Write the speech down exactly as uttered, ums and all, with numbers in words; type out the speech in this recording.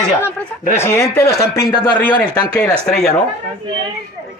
Residente lo están pintando arriba en el tanque de la estrella, ¿no?